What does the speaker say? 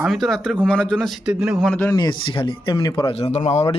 আমি তো রাত্রে ঘুমানোর জন্য, শীতের দিনে ঘুমানোর জন্য নিয়ে এসেছি, খালি এমনি পরার জন্য। তোর মামার বাড়ি।